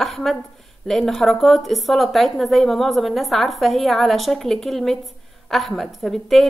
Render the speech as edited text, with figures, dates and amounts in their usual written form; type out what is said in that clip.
أحمد، لأن حركات الصلاة بتاعتنا زي ما معظم الناس عارفة هي على شكل كلمة أحمد، فبالتالي.